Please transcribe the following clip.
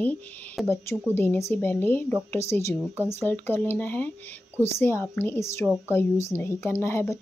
बच्चों को देने से पहले डॉक्टर से ज़रूर कंसल्ट कर लेना है। खुद से आपने इस ड्रॉप का यूज़ नहीं करना है।